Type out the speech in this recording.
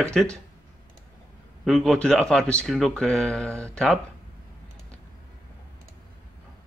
It. We will go to the FRP screen lock tab.